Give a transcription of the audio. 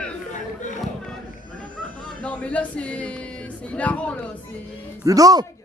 Non mais là c'est hilarant là. Ludo.